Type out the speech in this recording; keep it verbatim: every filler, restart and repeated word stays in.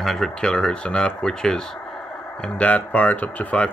hundred kilohertz and up, which is in that part up to five.